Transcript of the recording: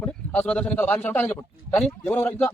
ఆ సురదర్శన ఇంకా వారి విషయం ఆయన చెప్పండి. కానీ ఎవరెవరు ఇంకా.